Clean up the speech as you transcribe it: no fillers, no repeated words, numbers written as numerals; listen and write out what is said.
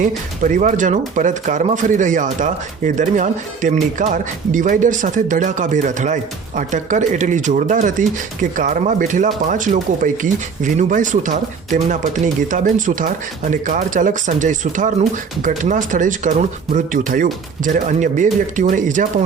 પરિવારજનો પરત કારમાં ફરી રહ્યા હતા. એ દરમિયાન તેમની કાર ડિવાઈડર સાથે ધડાકાભેર અથડાઈ. આ ટક્કર એટલી જોરદાર હતી કે કારમાં બેઠેલા પાંચ લોકો પૈકી વિનુભાઈ સુથાર, તેમના પત્ની ગીતાબેન સુથાર અને કાર ચાલક સંજય સુથારનું ઘટના સ્થળે જ કરુણ મૃત્યુ થયું, જ્યારે અન્ય બે વ્યક્તિઓને ઈજા.